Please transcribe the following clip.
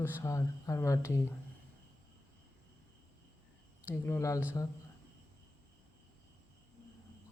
সার আর মাটি। এগুলো লাল শাক।